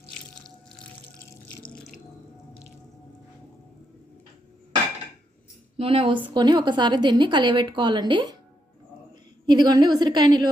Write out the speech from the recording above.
నూనె పోసుకొని ఒకసారి దీన్ని కలియబెట్టుకోవాలండి. ఇదిగోండి ఉసిరికాయ నిల్వ.